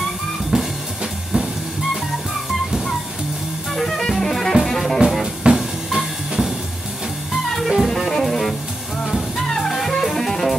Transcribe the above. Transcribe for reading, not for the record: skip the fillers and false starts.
(no speech)